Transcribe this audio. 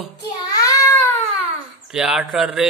क्या कर रहे?